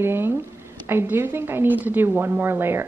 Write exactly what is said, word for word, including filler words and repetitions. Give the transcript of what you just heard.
I do think I need to do one more layer.